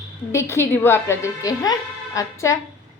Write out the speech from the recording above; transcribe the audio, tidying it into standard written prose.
দেখিয়ে দিব আপনাদেরকে। হ্যাঁ, আচ্ছা।